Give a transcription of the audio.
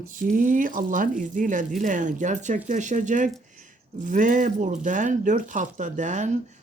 Ki Allah'ın izniyle dileyen gerçekleşecek ve buradan 4 haftadan.